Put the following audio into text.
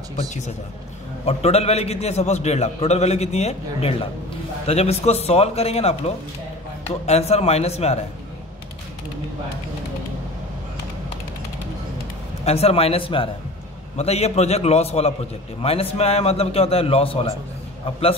25,000। और total value कितनी है? Suppose 1.5 lakh. Total value कितनी है? 1.5 लाख। तो जब इसको सॉल्व करेंगे ना आप लोग तो आंसर माइनस में आ रहा है, आंसर माइनस में आ रहा है, मतलब ये प्रोजेक्ट लॉस वाला प्रोजेक्ट है। माइनस में आया मतलब क्या होता है? लॉस वाला है। और प्लस।